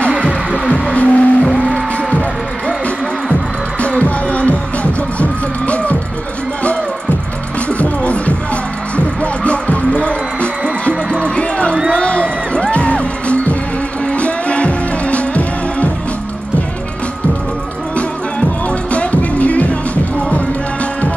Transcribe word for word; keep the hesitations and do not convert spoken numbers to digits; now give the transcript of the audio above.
해봐야 내가 정신 차리겠지.